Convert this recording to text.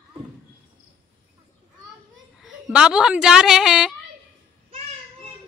बाबू हम जा रहे हैं।